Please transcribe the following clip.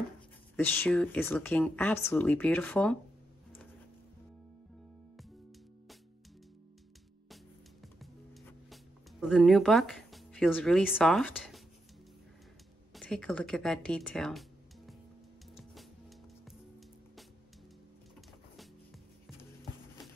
The shoe is looking absolutely beautiful. The nubuck feels really soft. Take a look at that detail.